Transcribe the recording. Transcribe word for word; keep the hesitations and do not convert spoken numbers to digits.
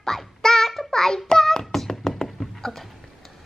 Buy that, buy that. Okay.